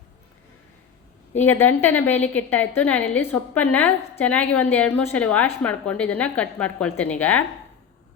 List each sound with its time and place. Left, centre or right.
1.3 s a woman's voice: centre